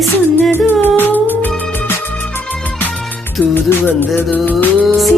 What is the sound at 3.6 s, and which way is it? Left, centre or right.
Music, left.